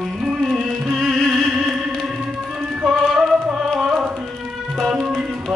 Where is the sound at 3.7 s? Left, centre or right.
Centre.